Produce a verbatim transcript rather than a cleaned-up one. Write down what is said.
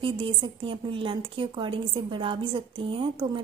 भी दे सकती हैं, अपनी लेंथ के अकॉर्डिंग इसे बढ़ा भी सकती हैं। तो मैं।